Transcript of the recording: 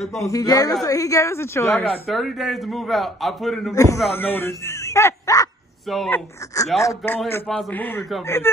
He gave us a choice. You all got 30 days to move out. I put in the move out notice. So you all go ahead and find some moving companies.